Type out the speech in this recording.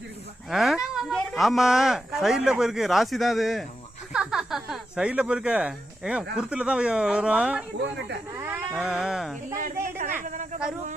ஆ? ஆமா, சைடில் போயிருக்கு. ராசி தான் அது. சைடில் போயிருக்க. ஏங்க, குருத்துல தான் வரும். ஆ, ஆ. இதை எடுங்க. கருவேப்பிலை.